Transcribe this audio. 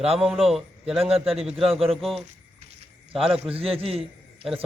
గ్రామంలో తెలంగాణ తల్లి విగ్రహం కొరకు చాలా కృషి చేసి ఆయన.